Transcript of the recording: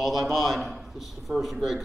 All thy mind. This is the first and great